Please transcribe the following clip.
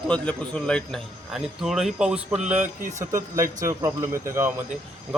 वाजल्यापासून लाईट नाही आणि थोडंही पाऊस पडलं की सतत लाईटचं प्रॉब्लेम येतं गावामध्ये.